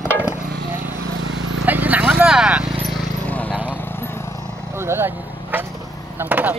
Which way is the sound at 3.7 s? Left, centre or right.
Centre.